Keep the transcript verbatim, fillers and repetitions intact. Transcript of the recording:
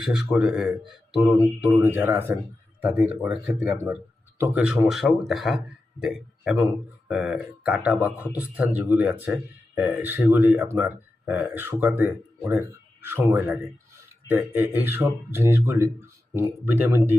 বিশেষ করে তরুণ তরুণী যারা আছেন, তাদের অনেক ক্ষেত্রে আপনার ত্বকের সমস্যাও দেখা দেয় এবং কাটা বা ক্ষতস্থান যেগুলি আছে সেগুলি আপনার শুকাতে অনেক সময় লাগে। তো এইসব জিনিসগুলি ভিটামিন ডি।